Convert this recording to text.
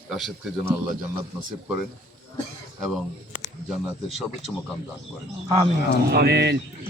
রাশেদকে যেন আল্লাহ জান্নাত নসিব করেন এবং জান্নাতের সর্বোচ্চ মকাম দান করেন। আমিন।